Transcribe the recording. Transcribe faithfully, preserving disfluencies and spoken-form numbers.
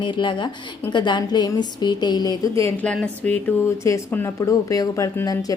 లాగా. ఇంకా దాంట్లో ఏమీ స్వీట్ వేయలేదు. దేంట్లో అన్న స్వీటు చేసుకున్నప్పుడు ఉపయోగపడుతుందని చెప్పి.